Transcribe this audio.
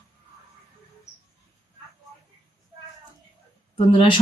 বন্ধুরা।